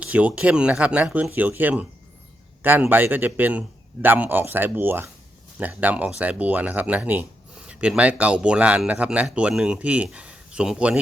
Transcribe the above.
เขียวเข้มนะครับนะพื้นเขียวเข้ม ก้านใบก็จะเป็นดำออกสายบัว นะดำออกสายบัวนะครับนะนี่เป็นไม้เก่าโบราณนะครับนะตัวหนึ่งที่สมควรที่